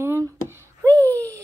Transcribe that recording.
Whee!